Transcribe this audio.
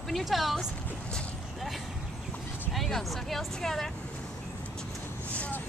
Open your toes. There you go. So heels together.